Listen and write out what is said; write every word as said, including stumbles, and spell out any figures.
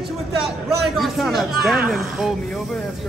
With that, Ryan Garcia. You trying to bend and fold me over? That's